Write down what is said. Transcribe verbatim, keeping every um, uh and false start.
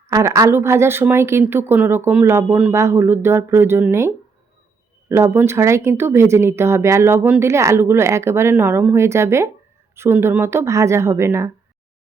আর আলু ভাজার সময় কিন্তু কোনো রকম লবণ বা হলুদ দেওয়ার প্রয়োজন নেই, লবণ ছাড়াই কিন্তু ভেজে নিতে হবে। আর লবণ দিলে আলুগুলো একেবারে নরম হয়ে যাবে, সুন্দর মতো ভাজা হবে না।